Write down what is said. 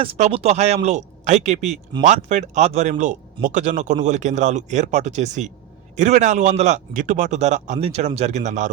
ప్రభుత్వ హయాంలో ఐకేపీ మార్క్ఫెడ్ ఆధ్వర్యంలో మొక్కజొన్న కొనుగోలు కేంద్రాలు ఏర్పాటు చేసి 2400 గిట్టుబాటు ధర అందించడం జరిగిందన్నారు.